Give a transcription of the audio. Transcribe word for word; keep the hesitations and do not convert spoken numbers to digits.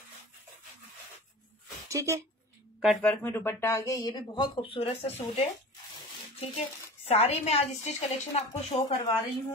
ठीक है, cut work में दुपट्टा आ गया। ये भी बहुत खूबसूरत सा सूट है। ठीक है, सारे मैं आज स्टिच कलेक्शन आपको शो करवा रही हूँ।